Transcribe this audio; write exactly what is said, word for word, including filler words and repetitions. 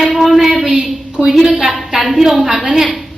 พ่อแม่ไปคุยที่กันที่โรงพักแล้วเนี่ย